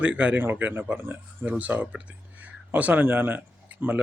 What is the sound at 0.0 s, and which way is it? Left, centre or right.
Speech, centre.